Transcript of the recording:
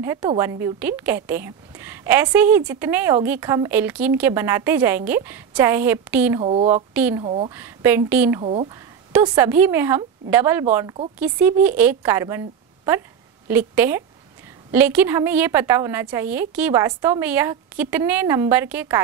है तो 1 ब्यूटीन कहते हैं। ऐसे ही जितने यौगिक हम एल्कीन के बनाते जाएंगे, चाहे हेप्टीन हो, ऑक्टीन हो, पेंटीन हो, तो सभी में हम डबल बॉन्ड को किसी भी एक कार्बन पर लिखते हैं। लेकिन हमें ये पता होना चाहिए कि वास्तव में यह कितने नंबर के